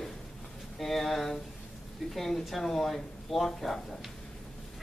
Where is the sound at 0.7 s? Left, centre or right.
Centre.